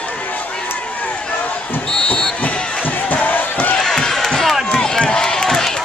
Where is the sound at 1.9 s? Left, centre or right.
Centre.